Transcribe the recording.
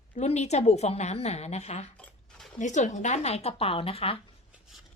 รุ่นนี้จะบุฟองน้ำหนานะคะ ในส่วนของด้านในกระเป๋านะคะ